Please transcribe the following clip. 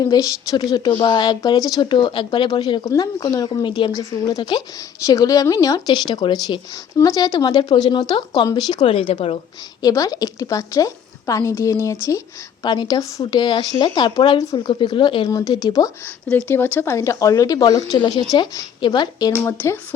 বেশ ছোট ছোট বা একবারে যে ছোট একবারে বড় সেরকম না, আমি কোনো রকম মিডিয়াম যে ফুলগুলো থাকে সেগুলোই আমি নেওয়ার চেষ্টা করেছি। তোমরা চাইলে তোমাদের প্রয়োজন মতো কম বেশি করে নিতে পারো। এবার একটি পাত্রে পানি দিয়ে নিয়েছি। পানিটা ফুটে আসলে তারপর আমি ফুলকপিগুলো এর মধ্যে দিব। তো দেখতেই পাচ্ছ পানিটা অলরেডি বলক চলে এসেছে। এবার এর মধ্যে।